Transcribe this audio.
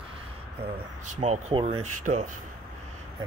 Small 1/4 inch stuff. And